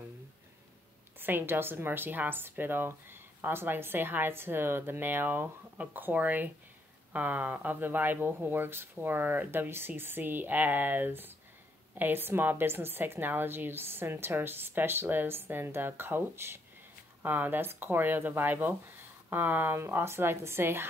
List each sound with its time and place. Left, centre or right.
1.2 s speech: right